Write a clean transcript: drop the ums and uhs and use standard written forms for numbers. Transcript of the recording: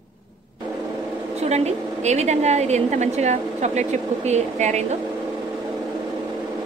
చూడండి ఏ విధంగా ఇది ఎంత మంచిగా chocolate chip cookie తయారైందో.